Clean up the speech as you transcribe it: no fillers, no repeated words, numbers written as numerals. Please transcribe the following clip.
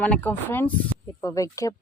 வணக்கம் ஃப்ரெண்ட்ஸ். இப்போ வைக்க.